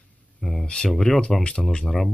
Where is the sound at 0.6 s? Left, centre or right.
Left.